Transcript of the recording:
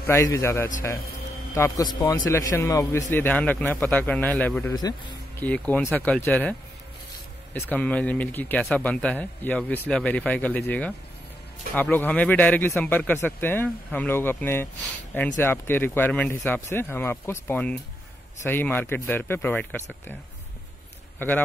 Price भी ज़्यादा अच्छा है। तो आपको स्पॉन सिलेक्शन में ऑब्वियसली ध्यान रखना है, पता करना है लेबोरेटरी से कि ये कौन सा कल्चर है, इसका मिल्की कैसा बनता है, ये ऑब्वियसली आप वेरीफाई कर लीजिएगा। आप लोग हमें भी डायरेक्टली संपर्क कर सकते हैं, हम लोग अपने एंड से आपके रिक्वायरमेंट हिसाब से हम आपको स्पॉन सही मार्केट दर पे प्रोवाइड कर सकते हैं। अगर